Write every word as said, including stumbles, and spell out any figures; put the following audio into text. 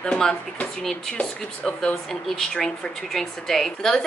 the month because you need two scoops of those in each drink for two drinks a day. The other thing